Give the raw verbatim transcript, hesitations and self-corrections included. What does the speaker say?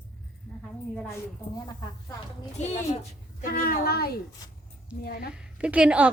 นะคะ ไม่มีเวลาอยู่ตรงเนี้ยนะคะ ที่ห้าไร่ มีอะไรนะ พี่กินออก